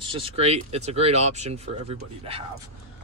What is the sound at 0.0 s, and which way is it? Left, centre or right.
Speech, centre.